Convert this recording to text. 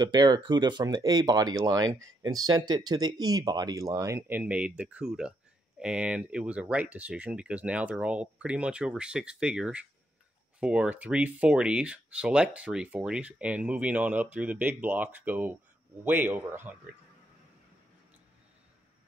The Barracuda from the A-body line and sent it to the E-body line and made the Cuda. And it was a right decision because now they're all pretty much over six figures for 340s, select 340s, and moving on up through the big blocks go way over 100.